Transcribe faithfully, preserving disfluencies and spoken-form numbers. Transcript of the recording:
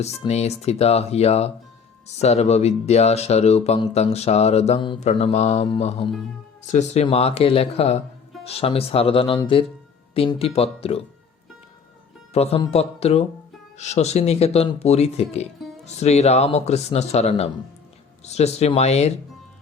কৃষ্ণে স্থিতা হিয়া সর্ববিদ্যা স্বরূপং তং সারদং প্রণমাম্যহম। শ্রী শ্রী মাকে লেখা স্বামী সারদানন্দের তিনটি পত্র। প্রথম পত্র শশীনিকেতন পুরী থেকে। শ্রীরামকৃষ্ণ শরণম। শ্রী শ্রী মায়ের।